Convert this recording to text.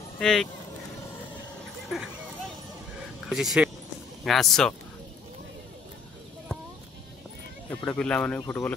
ଏଇ ଖାଉଛି ସେ ଘାସ। ଏପଟେ ପିଲାମାନେ ଫୁଟବଲ।